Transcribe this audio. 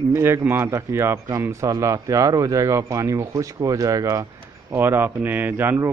एक माह तक ये आपका मसाला तैयार हो जाएगा, पानी वो खुश्क हो जाएगा और आपने जानवरों।